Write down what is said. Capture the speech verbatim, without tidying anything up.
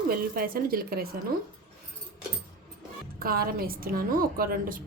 వెల్లుల్లిపాయ వేసాను, జీలకర్ర వేసాను, కారం వేస్తున్నాను ఒక రెండు.